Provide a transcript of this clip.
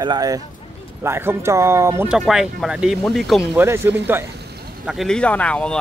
Lại không cho, muốn cho quay mà lại đi, muốn đi cùng với lại sư Minh Tuệ là cái lý do nào mọi người?